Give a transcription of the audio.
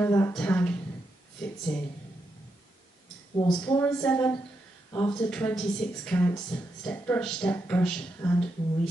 That tag fits in. Walls 4 and 7 after 26 counts, step, brush, step, brush and.